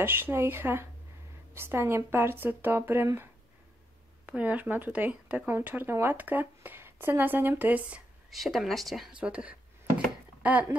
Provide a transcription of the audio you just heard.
Schleicha w stanie bardzo dobrym, ponieważ ma tutaj taką czarną łatkę. Cena za nią to jest 17 zł. A